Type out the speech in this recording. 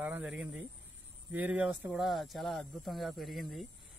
రావడం జరిగింది. వేరు వ్యవస్థ కూడా చాలా అద్భుతంగా పెరిగింది.